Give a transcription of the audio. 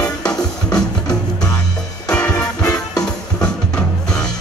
(no speech)